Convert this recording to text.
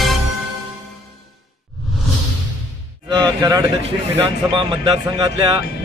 कराड दक्षिण विधानसभा मतदारसंघातल्या.